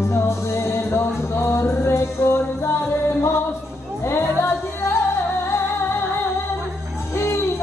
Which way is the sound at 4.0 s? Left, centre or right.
Left.